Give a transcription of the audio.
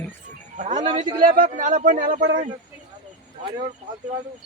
రాళ్ళ మీదికి లేపాక నేలపడి నేలపడరండి.